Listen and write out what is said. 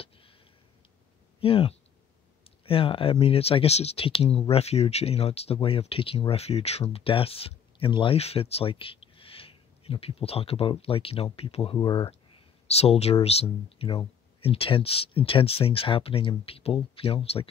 yeah, I mean, I guess it's taking refuge, it's the way of taking refuge from death in life. It's like, people talk about like, people who are soldiers and, intense, intense things happening, and people, it's like,